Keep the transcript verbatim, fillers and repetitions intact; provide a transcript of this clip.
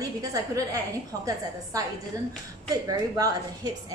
Because I couldn't add any pockets at the side, it didn't fit very well at the hips.